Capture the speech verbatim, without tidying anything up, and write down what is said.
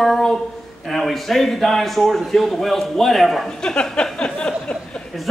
World and how he saved the dinosaurs and killed the whales, whatever. Is